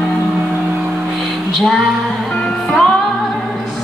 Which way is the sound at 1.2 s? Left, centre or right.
Centre.